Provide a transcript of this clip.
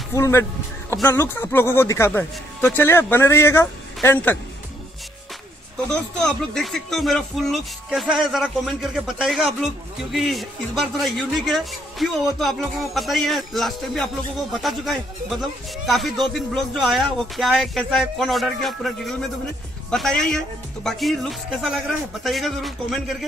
Full में अपना looks आप लोगों को दिखाता है। तो चलिए बने रहिएगा एंड तक। तो दोस्तों आप लोग देख सकते हो मेरा फुल लुक्स कैसा है, जरा कमेंट करके बताइएगा आप लोग, क्योंकि इस बार थोड़ा यूनिक है। क्यों वो तो आप लोगों को पता ही है, लास्ट टाइम भी आप लोगों को बता चुका है। मतलब काफी 2-3 ब्लॉग जो आया वो क्या है, कैसा है, कौन ऑर्डर किया, पूरा डिटेल में तो मैंने बताया ही है। तो बाकी लुक्स कैसा लग रहा है बताइएगा जरूर कमेंट करके।